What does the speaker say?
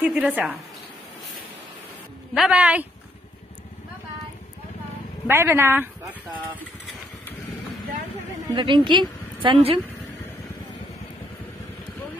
तिर छ। Bye bye. Bye Bena. Pinky, Sanju.